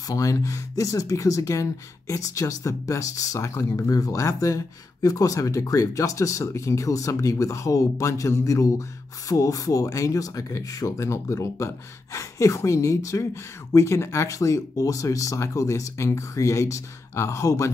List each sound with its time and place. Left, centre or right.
0.1 s speech: left